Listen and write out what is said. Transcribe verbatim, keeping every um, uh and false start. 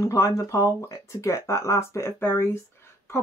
Climb the pole to get that last bit of berries.